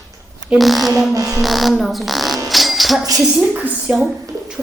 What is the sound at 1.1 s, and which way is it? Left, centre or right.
Music, right.